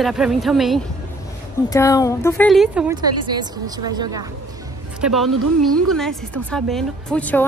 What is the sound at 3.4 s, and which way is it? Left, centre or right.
Speech, centre.